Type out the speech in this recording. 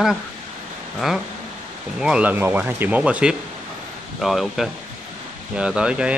Đó. Đó. Cũng có lần một là 2,1 triệu bao ship. Rồi ok. Giờ tới cái.